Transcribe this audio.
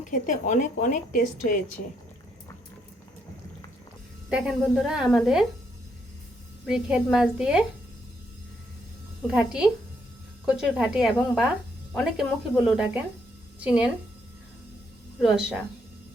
খেতে অনেক অনেক টেস্ট হয়েছে। দেখেন বন্ধুরা, আমাদের ব্রিকহেড মাছ দিয়ে ঘাটি, কচুর ঘাটি এবং বা অনেকে মুখী বলেও ডাকেন, চিনেন, রসা।